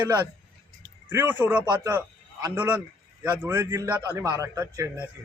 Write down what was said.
केल्यास तीव्र स्वरूपाचं आंदोलन या धुळे जिल्ह्यात आणि महाराष्ट्रात छेडण्यात येईल.